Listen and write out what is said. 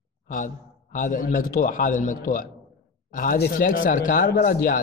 هذا المقطوع، هذا المقطوع، هذه flexor carpi radialis.